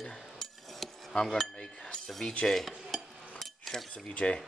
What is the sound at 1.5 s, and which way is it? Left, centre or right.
Cutlery, left.